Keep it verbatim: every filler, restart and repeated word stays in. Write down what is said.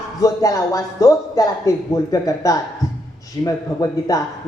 जो त्याला वाचतो त्याला ते बोलकं करतात. श्रीमद भगवद्गीता.